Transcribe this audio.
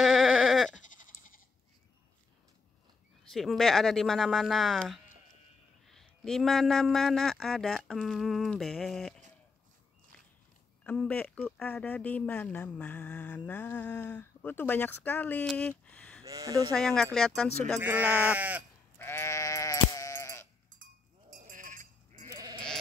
Si embe ada di mana-mana. Di mana-mana ada embe. Embekku ada di mana-mana. Itu banyak sekali. Aduh, saya nggak kelihatan, sudah gelap.